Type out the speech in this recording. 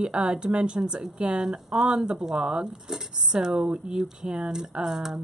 Dimensions again on the blog, so you can